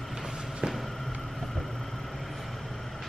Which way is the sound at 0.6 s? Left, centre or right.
Right.